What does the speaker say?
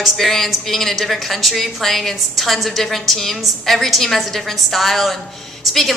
Experience being in a different country, playing against tons of different teams. Every team has a different style, and speaking